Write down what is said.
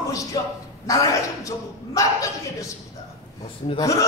보십시오. 나라가 지금 전부 망가지게 됐습니다. 맞습니다. 그런.